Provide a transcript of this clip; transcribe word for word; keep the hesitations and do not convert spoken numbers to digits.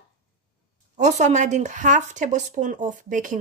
Also, I'm adding half tablespoon of baking.